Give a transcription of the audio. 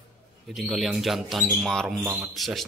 Ini tinggal yang jantan di marem banget.